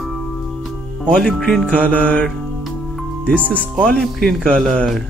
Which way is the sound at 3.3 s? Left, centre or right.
Right.